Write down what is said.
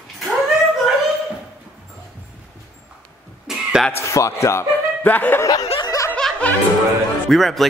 Come here, buddy. That's fucked up. We were at Blake.